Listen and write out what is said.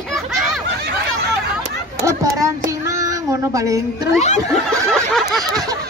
Lebaran Cina ngono paling terus.